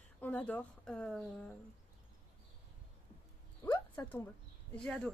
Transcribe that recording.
On adore. Ouh, ça tombe. J'ai adoré.